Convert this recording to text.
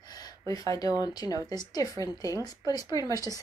or if I don't, you know, there's different things, but it's pretty much the